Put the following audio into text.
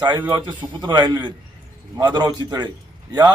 चाळीसगावचे सुपुत्र राहिलेले आहेत माधवराव चितळे या.